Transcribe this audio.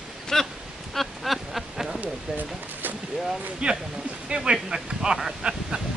And I'm gonna stand up. Yeah, I'm gonna Yeah, stay away from the car.